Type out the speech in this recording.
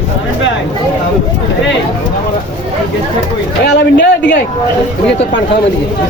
এই আলামিন নে এদিকে আয়। এদিকে তোর পান খাওয়া এদিকে।